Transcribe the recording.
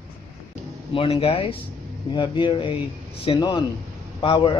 Morning guys, we have here a Xenon power.